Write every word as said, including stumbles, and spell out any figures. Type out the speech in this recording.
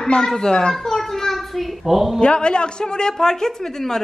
Portmantoda. Portmantoyu. Allah. Ya Ali, akşam oraya park etmedin mi?